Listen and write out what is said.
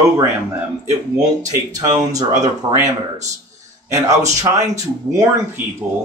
Program them. It won't take tones or other parameters. And I was trying to warn people.